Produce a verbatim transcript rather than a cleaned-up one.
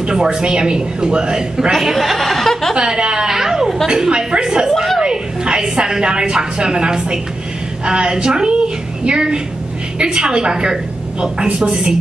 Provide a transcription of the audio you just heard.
Divorce me. I mean, who would, right? But uh, my first husband, I, I sat him down, I talked to him, and I was like, uh, Johnny, you're, you're tallywhacker. Well, I'm supposed to say